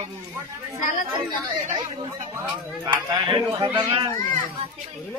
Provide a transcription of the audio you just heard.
झालं.